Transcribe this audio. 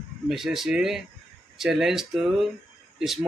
Message si challenge to.